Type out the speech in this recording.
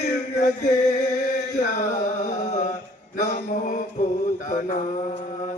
Teja Namo Putana.